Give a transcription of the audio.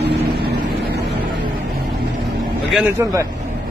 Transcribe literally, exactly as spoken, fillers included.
Magkano dyan ba?